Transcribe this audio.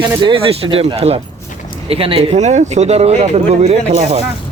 এই যে স্টেডিয়াম খেলার, এখানে সৌদি আরবের রাতের গভীরে খেলা হয়।